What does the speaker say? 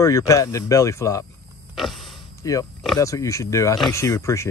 Her your patented belly flop. Yep, that's what you should do. I think she would appreciate it.